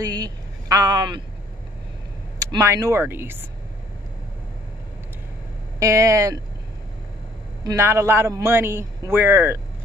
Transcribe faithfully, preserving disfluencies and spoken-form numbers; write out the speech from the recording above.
Um, minorities, and not a lot of money where.